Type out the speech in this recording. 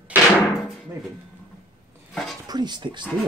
Maybe. It's pretty thick steel.